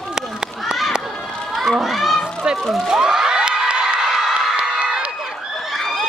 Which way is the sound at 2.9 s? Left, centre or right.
Centre.